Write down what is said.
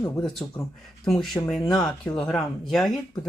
Буде цукру, тому що ми на кілограм ягід будемо.